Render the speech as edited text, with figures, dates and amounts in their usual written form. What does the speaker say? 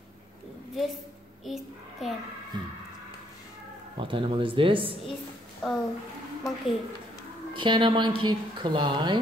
This is pen. What animal is this? It's a monkey. Can a monkey climb?